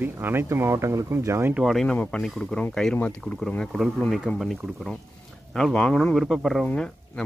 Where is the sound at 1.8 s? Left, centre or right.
Centre.